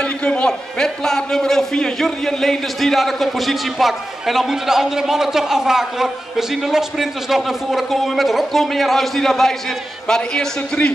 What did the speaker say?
Hoor. Met plaat nummer 4, Jurjen Leenders die daar de koppositie pakt. En dan moeten de andere mannen toch afhaken hoor. We zien de loksprinters nog naar voren komen met Rocco Meerhuis die daarbij zit. Maar de eerste drie.